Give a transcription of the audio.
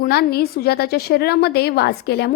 गुणांनी सुजाताच्या शरीरामध्ये वास केल्यामुळे.